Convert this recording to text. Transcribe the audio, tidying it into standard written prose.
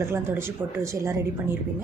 தொடச்சி பொட்டு வச்சு எல்லாம் ரெடி பண்ணியிருப்பீங்க.